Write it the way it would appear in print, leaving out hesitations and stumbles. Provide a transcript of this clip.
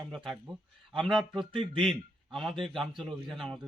আমরা থাকবো। আমরা প্রত্যেক দিন আমাদের গ্রামচলো অভিযান আমাদের।